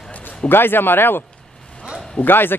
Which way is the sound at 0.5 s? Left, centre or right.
Left.